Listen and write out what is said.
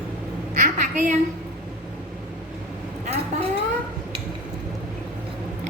อ้าปากก็ยัง อ้าปาก